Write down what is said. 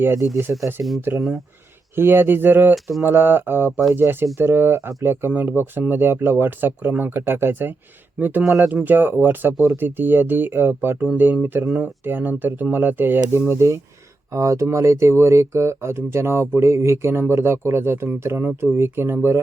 यादी दिसत असेल मित्रांनो. ही यादी जर तुम्हाला पाहिजे असेल तर आपल्या कमेंट बॉक्समध्ये आपला व्हॉट्सअप क्रमांक टाकायचा आहे. मी तुम्हाला तुमच्या व्हॉट्सअपवरती ती यादी पाठवून देईन मित्रांनो. त्यानंतर तुम्हाला त्या यादीमध्ये तुम्हाला इथे वर एक तुमच्या नावापुढे VK number दाखवला जातो मित्रांनो. तो VK number.